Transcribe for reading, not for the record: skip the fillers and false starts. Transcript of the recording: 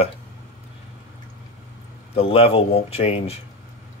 The level won't change.